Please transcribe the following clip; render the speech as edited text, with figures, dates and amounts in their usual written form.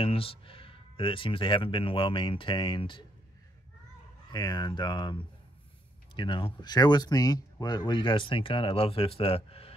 It seems they haven't been well maintained. And, you know, share with me what you guys think on it. I love if the